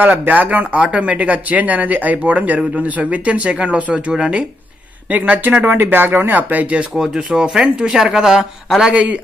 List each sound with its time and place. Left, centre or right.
0.2 s speech: right; by 4.5 s centre
5.1 s speech: right
7.0 s speech: centre
8.9 s speech: right